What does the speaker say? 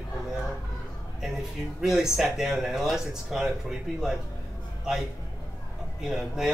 Now. And if you really sat down and analyzed, it's kind of creepy. Like, you know, Naomi.